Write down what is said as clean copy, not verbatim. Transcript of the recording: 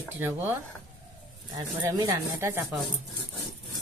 নেবো, তারপরে আমি রান্নাটা চাপাবো।